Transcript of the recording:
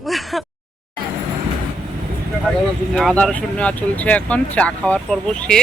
আদা রসুন নেওয়া চলছে এখন, চা খাওয়ার পর্ব শেষ।